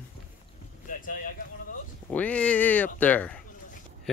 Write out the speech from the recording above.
Did I tell you I got one of those? Way up there.